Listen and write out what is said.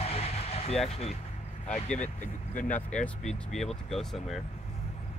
So you actually give it a good enough airspeed to be able to go somewhere.